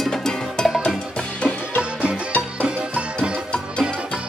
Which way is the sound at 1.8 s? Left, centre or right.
Right.